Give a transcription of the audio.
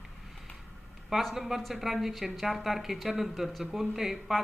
5 नंबरचं ट्रान्झॅक्शन 4 तारखेच्या नंतरचं कोणतं आहे? 5.